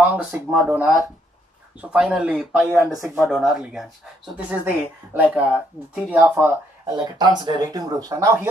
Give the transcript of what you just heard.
Sigma donor. So finally pi and sigma donor ligands. So this is the like the theory of like trans directing groups. And now here.